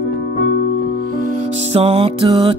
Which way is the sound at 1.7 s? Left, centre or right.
Right.